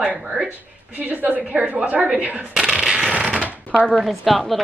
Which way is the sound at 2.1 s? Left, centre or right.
Right.